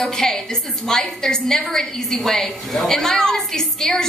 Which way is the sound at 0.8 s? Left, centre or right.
Centre.